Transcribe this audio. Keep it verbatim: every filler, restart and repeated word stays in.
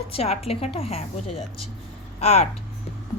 আট লেখাটা? হ্যাঁ, বোঝা যাচ্ছে। আট।